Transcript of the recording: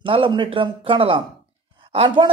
நல்ல முன்னேற்றம் காணலாம். அன்பான.